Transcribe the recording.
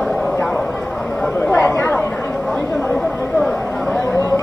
过来加龙。